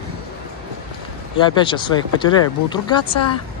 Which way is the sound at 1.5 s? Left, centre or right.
Centre.